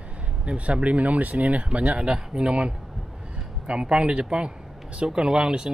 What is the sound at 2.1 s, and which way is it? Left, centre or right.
Speech, right.